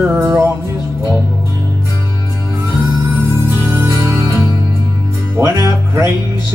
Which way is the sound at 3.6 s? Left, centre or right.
Right.